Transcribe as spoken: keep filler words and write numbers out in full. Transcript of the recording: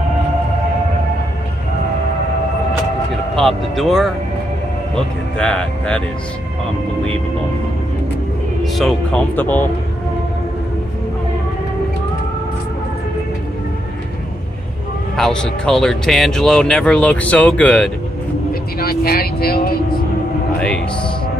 He's gonna pop the door. Look at that. That is unbelievable. So comfortable. House of Kolor Tangelo never looked so good. fifty-nine Caddy taillights. Nice.